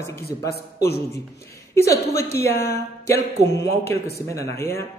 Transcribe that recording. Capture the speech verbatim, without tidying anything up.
Ce qui se passe aujourd'hui. Il se trouve qu'il y a quelques mois ou quelques semaines en arrière,